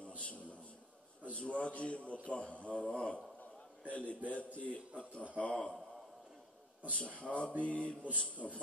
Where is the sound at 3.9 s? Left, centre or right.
Left.